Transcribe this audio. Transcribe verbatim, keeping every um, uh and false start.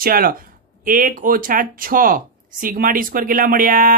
ચલો, એક ઓછા છ sigma D square કેટલા મળ્યા?